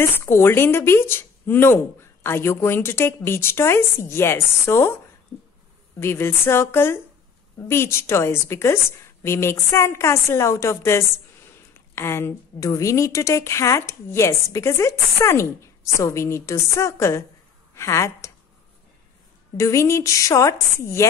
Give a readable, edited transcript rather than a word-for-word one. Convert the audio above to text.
Is cold in the beach? No. Are you going to take beach toys? Yes. So we will circle beach toys because we make sandcastle out of this. And do we need to take hat? Yes, because it's sunny. So we need to circle hat. Do we need shorts? Yes.